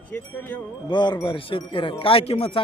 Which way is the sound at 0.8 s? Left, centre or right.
Left.